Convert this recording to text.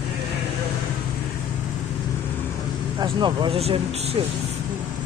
Às 9 horas já é muito cedo.